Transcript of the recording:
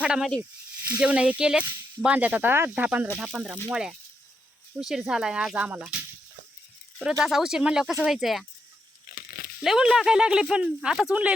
फडामध्ये जेवण हे केलेत, बांधल्यात आता 10-15 10-15 मोळ्या. उशीर झालाय आज आम्हाला. रोज असा उशीर म्हणल्यावर कसं व्हायचं या? लय ऊन लागायला लागले, पण आताच ऊन लय.